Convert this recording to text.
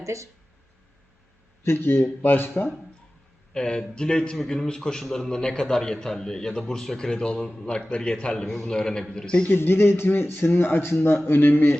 Peki başka? Dil eğitimi günümüz koşullarında ne kadar yeterli ya da burs ve kredi olanakları yeterli mi? Bunu öğrenebiliriz. Peki dil eğitimi senin açından önemi